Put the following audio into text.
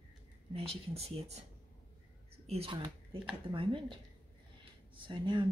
And as you can see, it is rather thick at the moment. So now I'm